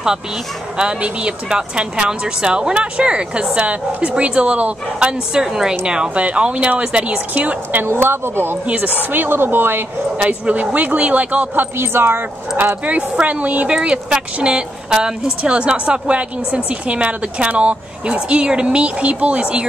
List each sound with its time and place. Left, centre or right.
0.7 s speech: centre
5.3 s a woman's voice: centre
7.3 s speech: right
8.6 s speech: right
10.1 s speech: right
11.8 s speech: right
13.1 s speech: right